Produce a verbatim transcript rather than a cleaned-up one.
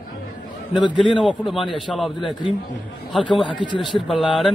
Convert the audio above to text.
Nabadgelyana waa ku dhammaanaya, insha Allah Abdullahi Kariim. Halkan waxaa ka jira shir ballaadhan.